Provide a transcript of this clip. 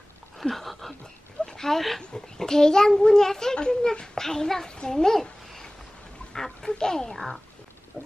대장균이나 세균이나 바이러스는 아프게 해요.